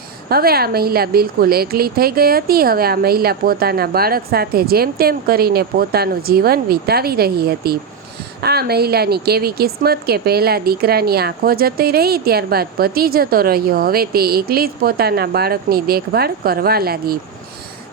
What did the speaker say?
હવે આ મહિલા બિલકુલ એકલી થઈ ગઈ હતી. હવે આ મહિલા પોતાના બાળક સાથે જેમ તેમ કરીને પોતાનું જીવન વિતાવી રહી હતી. આ મહિલાની કેવી કિસ્મત કે પહેલાં દીકરાની આંખો જતી રહી, ત્યારબાદ પતિ જતો રહ્યો. હવે તે એકલી જ પોતાના બાળકની દેખભાળ કરવા લાગી.